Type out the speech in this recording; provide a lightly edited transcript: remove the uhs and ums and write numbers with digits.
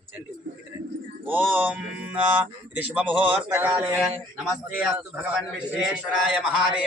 ఓం ఇది శుభముహూర్తకాలే నమస్తే అస్తు భగవన్ విశ్వేశ్వరాయ మహాదేవ.